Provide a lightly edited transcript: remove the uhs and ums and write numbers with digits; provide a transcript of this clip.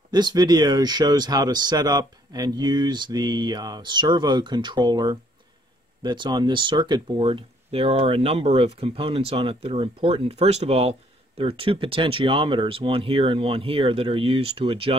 This video shows how to set up and use the servo controller that's on this circuit board. There are a number of components on it that are important. First of all, there are two potentiometers, one here and one here, that are used to adjust